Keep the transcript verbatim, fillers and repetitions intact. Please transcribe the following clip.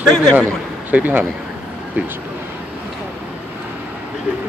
Stay behind me. Stay behind me, please.